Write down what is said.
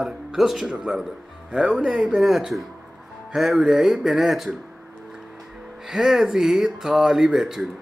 Kız çocuklarıdır. Haulâi benatun. Haulâi benatun. Hâzihi talibetün.